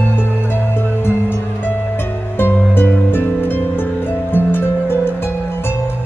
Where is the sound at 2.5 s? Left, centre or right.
Left.